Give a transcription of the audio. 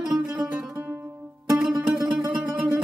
(no speech)